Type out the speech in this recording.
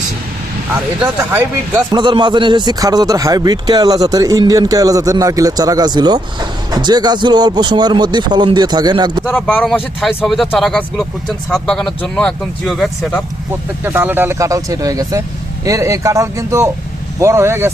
আর এটা হচ্ছে হাইব্রিড গাছ। আপনাদের মাঝে নিয়ে এসেছি খাটো জাতের হাইব্রিড কেরালা জাতের, ইন্ডিয়ান কেরালা জাতের নারকেলের চারা গাছগুলো, যে গাছগুলো অল্প সময়ের মধ্যেই ফলন দিয়ে থাকেন। একদম যারা 12 মাসে থাই সবেদার চারা গাছগুলো খুঁজছেন ছাদ বাগানের জন্য, একদম geo bag set up, প্রত্যেকটা ডালে ডালে কাঁঠাল সেট হয়ে গেছে। এই কাঁঠাল কিন্তু বড় হয়ে গেছে।